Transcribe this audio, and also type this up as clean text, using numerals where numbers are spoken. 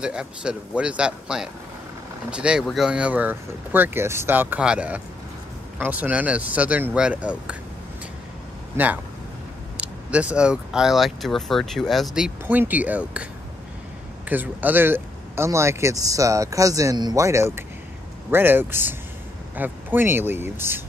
Another episode of What Is That Plant? And today we're going over Quercus falcata, also known as Southern Red Oak. Now, this oak I like to refer to as the pointy oak, because unlike its cousin white oak, red oaks have pointy leaves.